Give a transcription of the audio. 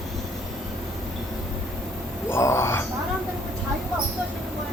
와. 말안 들으면 자유가 없어지는 거야.